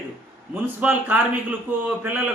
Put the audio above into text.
Municipal కార్మికులకు పిల్లలకు.